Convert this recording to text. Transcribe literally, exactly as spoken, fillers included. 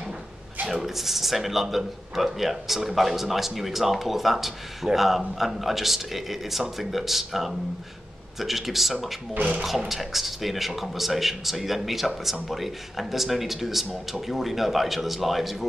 You know, it's the same in London, but yeah, Silicon Valley was a nice new example of that. Yeah. Um, and I just, it, it's something that um, that just gives so much more context to the initial conversation. So you then meet up with somebody, and there's no need to do the small talk. You already know about each other's lives. You've